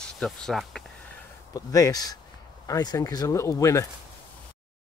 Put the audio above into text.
Stuff sack. But this, I think, is a little winner.